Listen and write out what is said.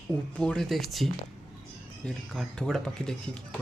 উপরে দেখছি একটা কাঠঠোকরা পাখি দেখি কি।